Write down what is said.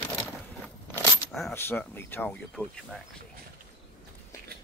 That'll certainly told you, Pooch Maxi.